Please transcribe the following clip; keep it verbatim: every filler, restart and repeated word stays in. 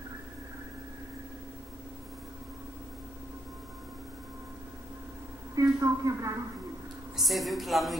Tentou quebrar o vidro. Você viu que lá no